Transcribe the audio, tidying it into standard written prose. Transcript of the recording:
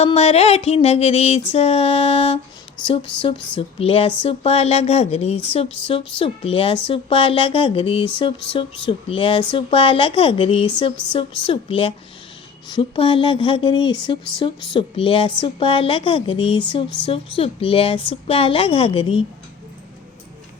Marathi नगरीचं. सुप सुप सुपल्या सुपाला घागरी, सुप सुप सुपल्या सुपाला घागरी, सुप सुप सुपल्या सुपाला घागरी, सुप सुप सुपल्या सुपाला घागरी, सुप सुप सुपल्या सुपाला घागरी, सुप सुप सुपल्या सुपाला घागरी.